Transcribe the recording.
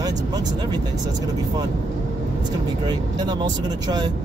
And monks and everything, so it's gonna be fun. It's gonna be great. And I'm also gonna try